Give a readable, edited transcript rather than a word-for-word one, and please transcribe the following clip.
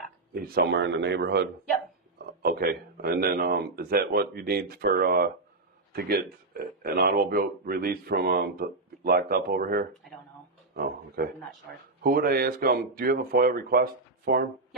He's somewhere in the neighborhood? Yep. Okay, and then is that what you need for to get an automobile released from locked up over here? I don't know. Oh, okay. I'm not sure. Who would I ask? Do you have a FOIA request form?